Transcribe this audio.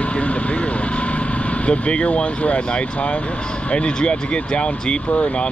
Getting the bigger ones. The bigger ones were at nighttime? Yes. And did you have to get down deeper or not